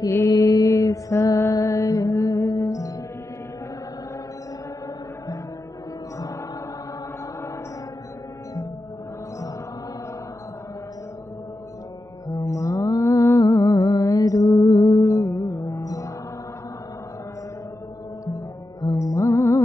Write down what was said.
ये सर हमारो।